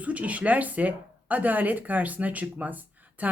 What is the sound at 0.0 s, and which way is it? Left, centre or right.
A woman's voice, right.